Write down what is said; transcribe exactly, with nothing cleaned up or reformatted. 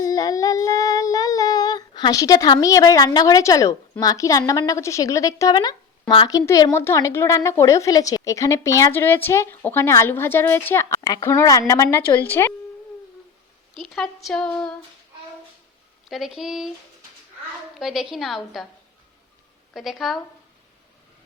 লা লা লা লা লা। হাসিটা থামিয়ে এবার রান্নাঘরে চলো। মা কি রান্না বান্না করছে সেগুলো দেখতে হবে না? মা কিন্তু এর মধ্যে অনেকগুলো রান্না করেও ফেলেছে। এখানে পেঁয়াজ রয়েছে, ওখানে আলু ভাজা রয়েছে, এখনো রান্না বান্না চলছে। কি খাচ্ছ? কই দেখি, কই দেখি না ওটা, কই দেখাও।